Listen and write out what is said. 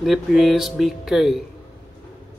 Deep USB key.